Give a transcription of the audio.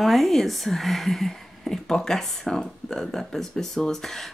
É isso. Empolgação das pessoas.